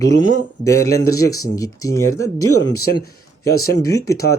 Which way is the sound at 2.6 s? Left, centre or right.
Left.